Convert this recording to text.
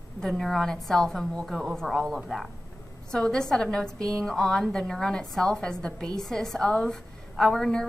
The neuron itself, and we'll go over all of that. So this set of notes being on the neuron itself as the basis of our nervous